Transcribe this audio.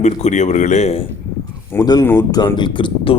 அன்பிற்குரியவர்களே, முதல் நூற்றாண்டில் கிறிஸ்தவ